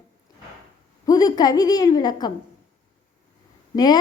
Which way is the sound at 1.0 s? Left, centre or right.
Centre.